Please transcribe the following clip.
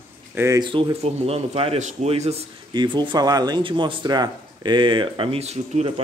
Estou reformulando várias coisas e vou falar, além de mostrar a minha estrutura para